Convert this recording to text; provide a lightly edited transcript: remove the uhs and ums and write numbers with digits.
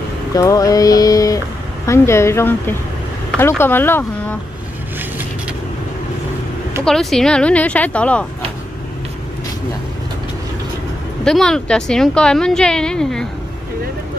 Chỗ ấy hắn giờ rong thì lúc còn mà lo hả? Lúc có lúc xí nữa, lúc này sai tỏ lo. Tôi mà cho xí nó coi mình chơi này nè.